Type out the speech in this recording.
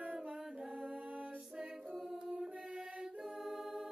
Naš se kune.